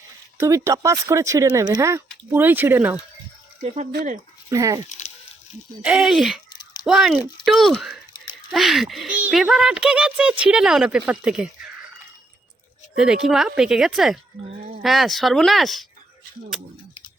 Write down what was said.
তুমি টপাস করে ছিঁড়ে নেবে, হ্যাঁ, পুরোই ছিঁড়ে নাও। পেপার ধরে। হ্যাঁ, এই 1 2, পেপার আটকে গেছে, ছিঁড়ে নাও না পেপার থেকে। তো দেখি মা, পেকে গেছে? হ্যাঁ, সর্বনাশ।